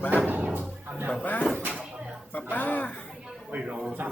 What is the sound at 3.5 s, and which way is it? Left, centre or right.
Speech, right.